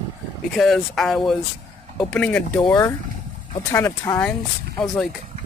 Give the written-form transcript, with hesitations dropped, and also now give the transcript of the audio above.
Because I was opening a door a ton of times. I was like